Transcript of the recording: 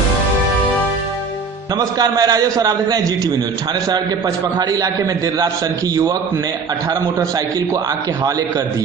नमस्कार, मैं राजेश और आप देख रहे हैं जीटीवी न्यूज। ठाणे शहर के पचपखाड़ी इलाके में देर रात सनकी युवक ने 18 मोटरसाइकिल को आग के हवाले कर दिया।